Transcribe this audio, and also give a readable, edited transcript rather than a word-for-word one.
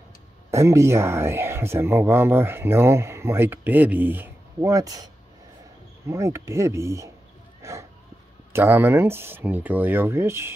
MBI. Was that Mo Bamba? No. Mike Bibby. What? Mike Bibby. Dominance. Nikola Jokic.